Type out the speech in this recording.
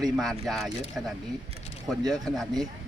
ริมาณยาเยอะขนาดนี้ คนเยอะขนาดนี้